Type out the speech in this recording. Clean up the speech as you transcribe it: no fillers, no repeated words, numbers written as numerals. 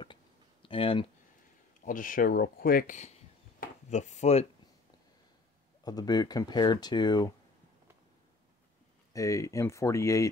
And I'll just show real quick the foot of the boot compared to a M48.